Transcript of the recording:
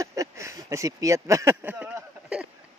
Masipyat ba?